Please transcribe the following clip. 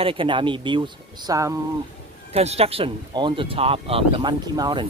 American Army built some construction on the top of the Monkey Mountain.